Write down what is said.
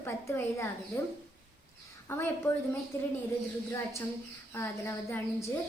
10 வயது ஆகுது. அவன் எப்பொழுதுமே திருநீறு, ருத்ராட்சம் அதெல்லாம் வந்து அணிஞ்சு.